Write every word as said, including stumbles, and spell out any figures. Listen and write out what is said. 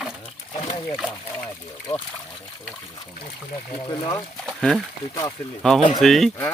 হ্যাঁ হ্যাঁ শুনছি।